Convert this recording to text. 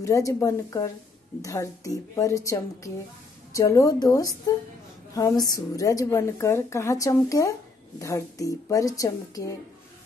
सूरज बनकर धरती पर चमके। चलो दोस्त, हम सूरज बनकर कहाँ चमके? धरती पर चमके।